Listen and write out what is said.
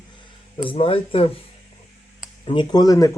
Знайте, ніколи не